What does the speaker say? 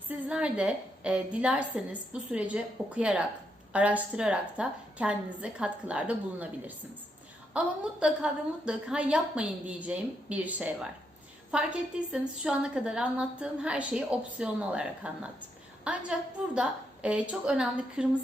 Sizler de dilerseniz bu süreci okuyarak, araştırarak da kendinize katkılarda bulunabilirsiniz. Ama mutlaka ve mutlaka yapmayın diyeceğim bir şey var. Fark ettiyseniz şu ana kadar anlattığım her şeyi opsiyonlu olarak anlattım. Ancak burada çok önemli kırmızı